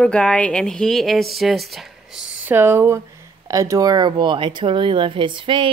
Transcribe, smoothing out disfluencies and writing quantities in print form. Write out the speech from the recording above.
Guy, and he is just so adorable. I totally love his face.